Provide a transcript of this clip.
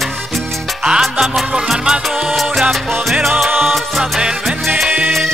Andamos con la armadura poderosa del bendito.